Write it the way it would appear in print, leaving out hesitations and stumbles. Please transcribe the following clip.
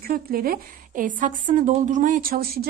Kökleri saksısını doldurmaya çalışacak.